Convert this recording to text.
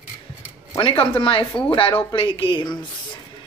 When it comes to my food, I don't play games.